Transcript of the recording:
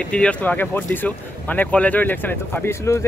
80 years নোহোৱাকৈ vote দিছোঁ, মানে কলেজৰ ইলেকশ্যন। এইটো ভাবিছিলোঁ যে।